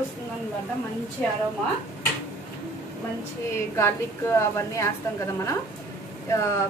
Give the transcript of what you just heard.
వస్తుందన్నమాట, మంచి అరోమా, మంచి గార్లిక్ అవన్నీ వేస్తాం కదా మనం.